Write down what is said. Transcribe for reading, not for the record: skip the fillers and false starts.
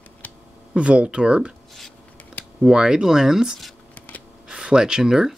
Voltorb, Wide Lens, Fletchinder.